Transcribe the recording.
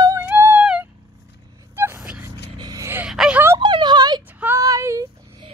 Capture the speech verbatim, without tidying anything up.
I hope on high tide.